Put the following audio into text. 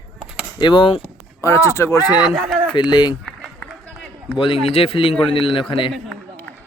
এবং ওরা চেষ্টা করছেন ফিল্ডিং, বোলিং নিজেই ফিল্ডিং করে নিলেন ওখানে।